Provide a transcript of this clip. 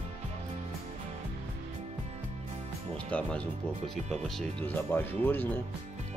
Vou mostrar mais um pouco aqui para vocês dos abajures, né?